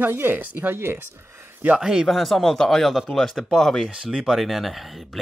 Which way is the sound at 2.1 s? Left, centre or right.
Centre.